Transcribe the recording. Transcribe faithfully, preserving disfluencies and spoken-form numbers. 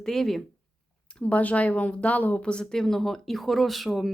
Бажаю вам вдалого, позитивного і хорошого.